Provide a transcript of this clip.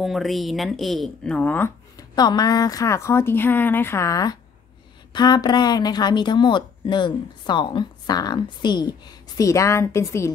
งรีนั่นเองเนาะต่อมาค่ะข้อที่ 5 นะคะ ภาพแรกนะคะมีทั้งหมด 1 2 3 4 4 ด้านเป็นสี่